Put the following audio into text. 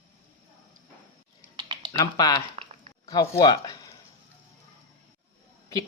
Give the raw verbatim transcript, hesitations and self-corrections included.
น้ำปลา ข้าวคั่ว พริก